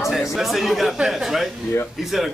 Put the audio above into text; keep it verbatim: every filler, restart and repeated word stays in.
Let's say you got pets, right? Yeah. He said a